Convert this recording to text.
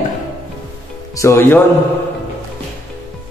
So, yon.